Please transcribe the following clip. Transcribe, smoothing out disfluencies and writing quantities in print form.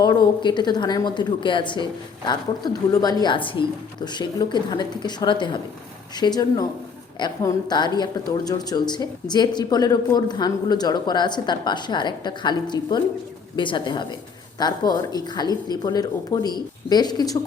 বড় কেটে তো ধানের মধ্যে ঢুকে আছে, তারপর তো ধুলোবালি আছেই, তো সেগুলোকে ধানের থেকে সরাতে হবে। সেজন্য এখন তারই একটা তোড়জোড় চলছে। যে ত্রিপলের ওপর ধানগুলো জড়ো করা আছে তার পাশে আরেকটা খালি ত্রিপল বেছাতে হবে। তারপর এই খালি ত্রিপলের ওপরই বেশ কিছু।